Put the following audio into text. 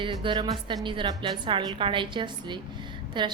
गरम असताना जर आपल्याला साल काढायची असली तर.